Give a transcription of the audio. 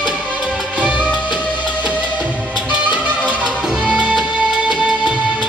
(no speech)